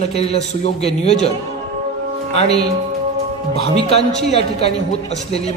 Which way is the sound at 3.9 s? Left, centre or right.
Left.